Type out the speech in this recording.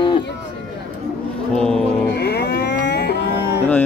Xo'p. Yana.